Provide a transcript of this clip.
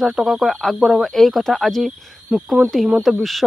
টকাকৈ আগবঢ়াব। এই কথা আজি মুখ্যমন্ত্ৰী হিমন্ত বিশ্ব।